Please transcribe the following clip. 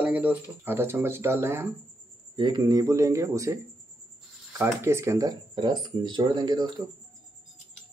डालेंगे दोस्तों, आधा चम्मच डाल रहे हैं हम। एक नींबू लेंगे, उसे काट के इसके अंदर रस निचोड़ देंगे दोस्तों।